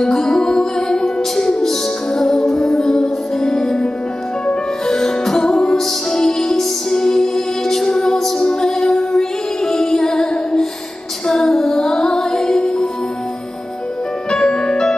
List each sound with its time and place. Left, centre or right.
0.0 s music: centre
14.3 s music: centre